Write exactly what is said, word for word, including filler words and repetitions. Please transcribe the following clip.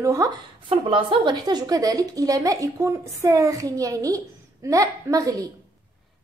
في البلاصة. وغنحتاجو كذلك إلى ماء يكون ساخن، يعني ماء مغلي.